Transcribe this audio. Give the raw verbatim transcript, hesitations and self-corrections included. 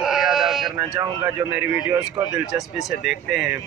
अदा करना चाहूँगा जो मेरी वीडियोस को दिलचस्पी से देखते हैं।